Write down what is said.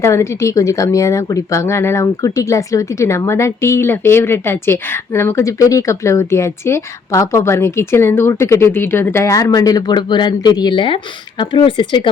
வந்துட்டு டீ கொஞ்சம் கம்மியாக தான் குடிப்பாங்க. அதனால் அவங்க குட்டி கிளாஸில் ஊற்றிட்டு, நம்ம தான் டீயில் ஃபேவரட் ஆச்சே, நம்ம கொஞ்சம் பெரிய கப்பில் ஊற்றியாச்சு. பாப்பா பாருங்கள், கிச்சன்லேருந்து உருட்டு கட்டி தூக்கிட்டு வந்துட்டா. யார் மண்டையில் போட போகிறான்னு தெரியல. அப்புறம் ஒரு சிஸ்டர்.